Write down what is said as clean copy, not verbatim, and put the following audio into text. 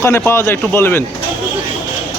দোকানে পাওয়া যায় একটু বলবেন।